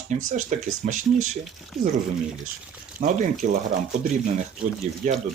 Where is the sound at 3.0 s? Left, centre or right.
Right.